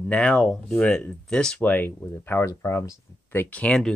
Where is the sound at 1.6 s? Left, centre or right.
Left.